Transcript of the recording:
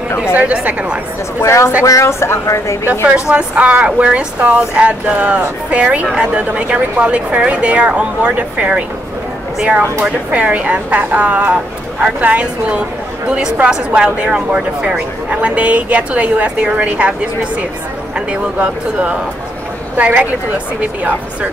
These are the second ones. Where else are they being The first ones were installed at the ferry, at the Dominican Republic ferry. They are on board the ferry. They are on board the ferry, and our clients will do this process while they're on board the ferry. And when they get to the U.S., they already have these receipts, and they will go directly to the CBP officer.